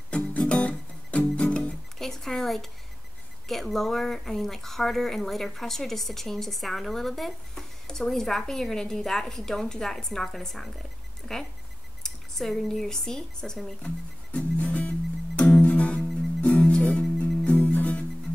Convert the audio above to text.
Okay, so kind of like get lower, I mean like harder and lighter pressure just to change the sound a little bit. So when he's rapping, you're going to do that. If you don't do that, it's not going to sound good, okay? So you're going to do your C, so it's going to be 2, 1.